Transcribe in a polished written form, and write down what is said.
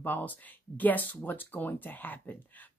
Boss, guess what's going to happen?